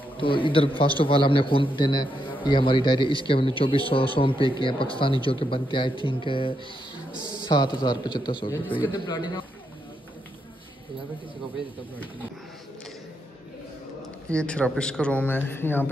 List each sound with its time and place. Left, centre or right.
0.2 s a man's voice: centre
14.3 s speech: centre